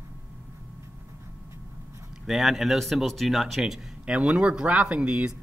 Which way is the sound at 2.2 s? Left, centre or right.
Centre.